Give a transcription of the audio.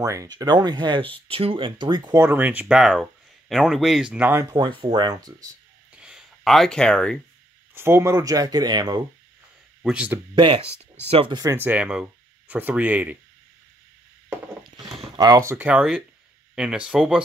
Range. It only has 2 3/4 inch barrel and only weighs 9.4 ounces. I carry full metal jacket ammo, which is the best self-defense ammo for 380. I also carry it in this Fobus